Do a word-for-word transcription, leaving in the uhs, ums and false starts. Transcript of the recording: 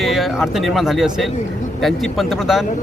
अडचण निर्माण झाली असेल, त्यांची पंतप्रधान.